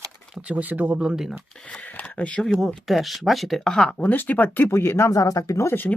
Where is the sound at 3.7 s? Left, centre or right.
Centre.